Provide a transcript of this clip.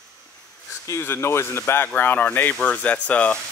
Excuse the noise in the background. Our neighbors that's